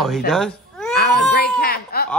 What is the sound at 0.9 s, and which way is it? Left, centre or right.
Baby cry, left.